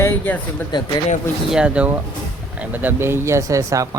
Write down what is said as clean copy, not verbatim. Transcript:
આવી ગયા છે બધા ઘરે પહોંચી ગયા. જો, અહીં બધા બેસી ગયા છે. સા.